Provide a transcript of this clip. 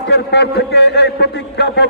আজকের পর থেকে এই প্রতিজ্ঞাবদ্ধ।